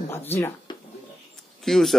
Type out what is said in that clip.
ভাবছি না। কি হয়েছে?